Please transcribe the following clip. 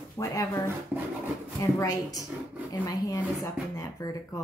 whatever, and write, and my hand is up in that vertical.